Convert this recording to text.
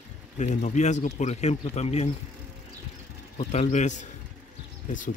De noviazgo, por ejemplo, también. O tal vez de su